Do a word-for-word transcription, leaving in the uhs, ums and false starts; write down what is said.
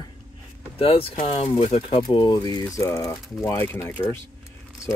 It does come with a couple of these uh, Y connectors. So